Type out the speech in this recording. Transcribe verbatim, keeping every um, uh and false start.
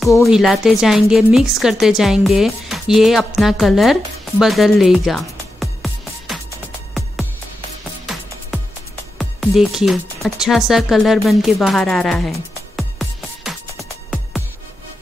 को हिलाते जाएंगे, मिक्स करते जाएंगे, ये अपना कलर बदल लेगा। देखिए अच्छा सा कलर बन के बाहर आ रहा है।